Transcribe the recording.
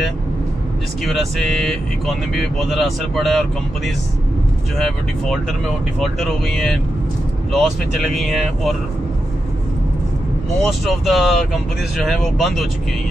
है, जिसकी वजह से इकोनॉमी पे बहुत ज़्यादा असर पड़ा है और कंपनीज जो है वो डिफ़ॉल्टर हो गई हैं, लॉस में चले गई हैं और most of the companies जो हैं वो बंद हो चुकी हैं।